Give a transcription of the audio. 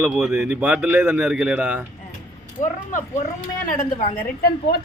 போகுது. நீ பாட்டிலே தண்ணி இருக்கலையடா. பொறுமையா நடந்து வாங்க. ரிட்டன்.